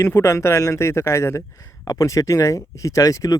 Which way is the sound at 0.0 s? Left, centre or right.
Left.